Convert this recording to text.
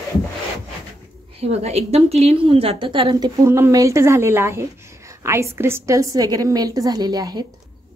हे बघा, एकदम क्लीन होऊन जातं, कारण ते पूर्ण मेल्ट झालेलं आहे. आईस क्रिस्टल्स वगैरे मेल्ट झालेले आहेत.